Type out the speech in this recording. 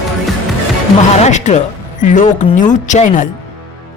Maharashtra Lok news channel.